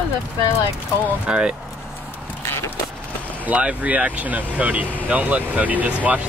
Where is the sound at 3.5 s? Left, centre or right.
Right.